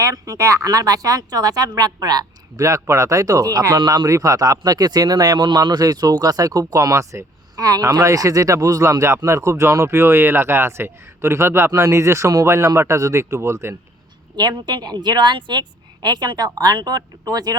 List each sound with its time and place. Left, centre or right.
0.0 s speech: right
2.6 s speech: right
6.9 s speech: right
14.3 s a woman's voice: right